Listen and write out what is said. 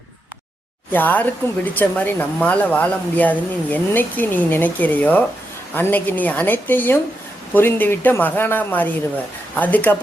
யாருக்கும் பிடிச்ச மாதிரி நம்மால் வாழ முடியாதுன்னு என்னைக்கு நீ நினைக்கிறியோ அன்னைக்கு நீ அனைத்தையும் புரிந்துவிட்ட மகானாக மாறிடுவ. அதுக்கப்புறம்.